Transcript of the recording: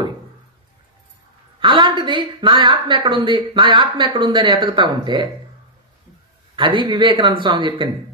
అలాంటిది నా ఆత్మ ఎక్కడుంది, నా ఆత్మ ఎక్కడుంది అని ఎతకుతా ఉంటే అది వివేకానంద స్వామి చెప్పింది.